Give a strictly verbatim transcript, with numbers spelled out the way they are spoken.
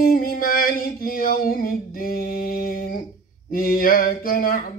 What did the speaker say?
مالك يوم الدين. إياك نعبد.